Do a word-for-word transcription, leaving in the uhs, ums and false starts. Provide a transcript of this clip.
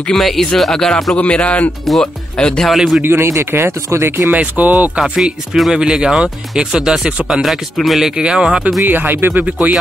क्योंकि मैं इस, अगर आप लोगों को मेरा वो अयोध्या वाले वीडियो नहीं देखे हैं तो उसको देखिए, मैं इसको काफ़ी स्पीड में भी ले गया हूँ, एक सौ दस एक सौ पंद्रह की स्पीड में लेके गया हूँ। वहाँ पे भी हाईवे पे भी कोई।